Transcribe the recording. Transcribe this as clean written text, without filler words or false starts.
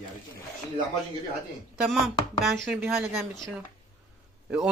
Şimdi lahmacun geliyor, hadi. Tamam, ben şunu bir halledeyim bir şunu.